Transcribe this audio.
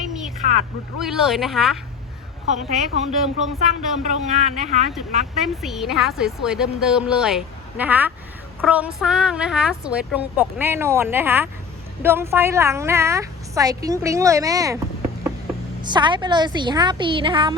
ไม่มีขาดหลุดรุ่ยเลยนะคะ ของแท้ของเดิมโครงสร้างเดิมโรงงานนะคะ จุด mark แต้มสีนะคะ สวยๆเดิมๆเลยนะคะ โครงสร้างนะคะ สวยตรงปกแน่นอนนะคะ ดวงไฟหลังนะคะ ใส่กลิ้งๆเลยแม่ ใช้ไปเลย 4-5 ปีนะคะ